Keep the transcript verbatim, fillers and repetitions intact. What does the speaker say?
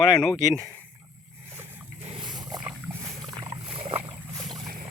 ได้หนูกิน